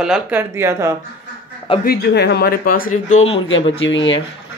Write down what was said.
हलाल कर दिया था। अभी जो है हमारे पास सिर्फ 2 मुर्गियां बची हुई हैं।